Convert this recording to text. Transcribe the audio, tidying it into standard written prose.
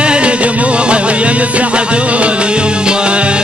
دموعي ويا مسعدون يمه.